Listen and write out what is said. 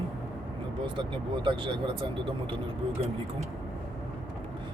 No bo ostatnio było tak, że jak wracałem do domu, to one już były w gołębniku.